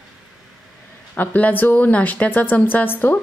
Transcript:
आपला जो नाश्त्याचा चमचा असतो.